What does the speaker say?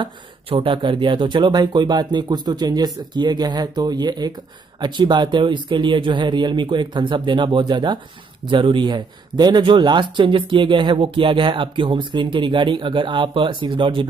छोटा कर दिया। तो चलो भाई कोई बात नहीं, कुछ तो चेंजेस किए गए हैं, तो ये एक अच्छी बात है। इसके लिए जो है Realme को एक थम्स अप देना बहुत ज्यादा जरूरी है। Then जो लास्ट चेंजेस किए गए हैं वो किया गया है आपकी होम स्क्रीन के रिगार्डिंग। अगर आप 6.0।